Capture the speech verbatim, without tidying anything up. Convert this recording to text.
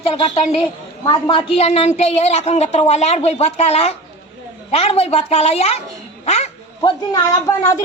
కట్టండి, మాది మాకు ఇవ్వండి అంటే ఏ రకంగా ఇస్తారు? వాళ్ళు ఆడిపోయి బతకాలా? ఆడిపోయి బతకాలయ్యా? ఆ? పొద్దున్న ఆ అబ్బాయిని.